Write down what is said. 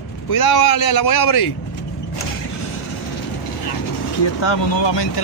Cuidado, Ale, la voy a abrir. Aquí estamos nuevamente.